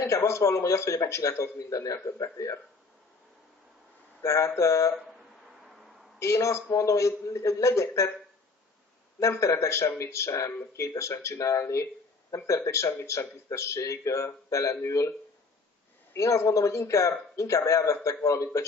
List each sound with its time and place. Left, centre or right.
0.0 s a man's voice: left
4.2 s a man's voice: left
6.1 s a man's voice: left
9.2 s a man's voice: left
16.2 s a man's voice: left